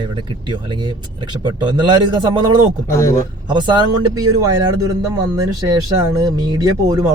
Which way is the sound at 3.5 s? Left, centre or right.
Centre.